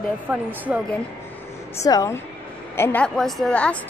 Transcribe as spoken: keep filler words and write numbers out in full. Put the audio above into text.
The funny slogan. So, and that was the last.